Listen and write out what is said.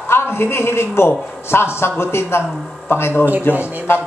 Ang hinihiling mo, sasagutin ng Panginoon Diyos. Amen, Amen. At